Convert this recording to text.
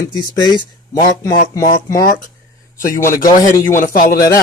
Empty space, mark, mark, mark, mark. So you want to go ahead and you want to follow that out.